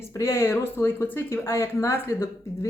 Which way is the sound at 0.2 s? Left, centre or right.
Left.